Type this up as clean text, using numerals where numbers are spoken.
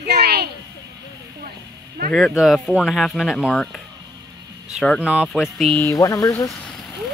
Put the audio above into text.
We're here at the 4.5 minute mark. Starting off with the, what number is this?